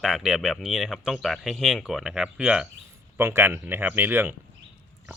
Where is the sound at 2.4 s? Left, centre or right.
Right.